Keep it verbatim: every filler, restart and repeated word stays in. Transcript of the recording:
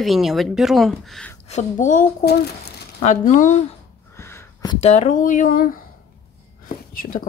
Беру футболку, одну, вторую. Что-то.